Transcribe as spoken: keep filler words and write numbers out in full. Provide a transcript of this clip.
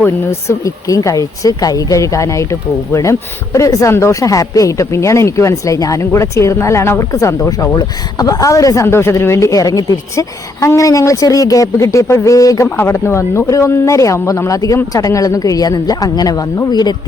പൊന്നൂസും ഇക്കയും കഴിച്ച് കൈ കഴുകാനായിട്ട് പോവുകയാണ്. ഒരു സന്തോഷം, ഹാപ്പി ആയിട്ട്. പിന്നെയാണ് എനിക്ക് മനസ്സിലായി ഞാനും കൂടെ ചേർന്നാലാണ് അവർക്ക് സന്തോഷമാവുള്ളൂ. അപ്പോൾ ആ ഒരു സന്തോഷത്തിന് വേണ്ടി ഇറങ്ങി തിരിച്ച് അങ്ങനെ ഞങ്ങൾ ചെറിയ ഗ്യാപ്പ് കിട്ടിയപ്പോൾ വേഗം അവിടെ നിന്ന് വന്നു. ഒരു ഒന്നര ആകുമ്പോൾ നമ്മളധികം ചടങ്ങുകളൊന്നും കഴിയാൻ നിന്നില്ല, അങ്ങനെ വന്നു വീടെത്തി.